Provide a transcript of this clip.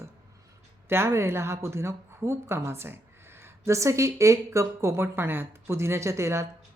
त्यावेळेला हा पुदिना खूप कामाचा आहे. जसं की 1 कप कोमट पाण्यात पुदिन्याच्या तेलात.